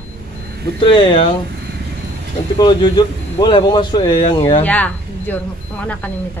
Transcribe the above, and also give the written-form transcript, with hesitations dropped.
Betul ya, Yang? Nanti kalau jujur boleh abang masuk ya, Yang ya? Ya, jujur. Mana kan ini tadi?